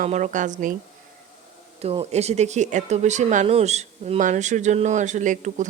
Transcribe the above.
আমারও কাজ নেই। তো এসে দেখি এত বেশি মানুষ, মানুষের জন্য আসলে একটু কোথাও।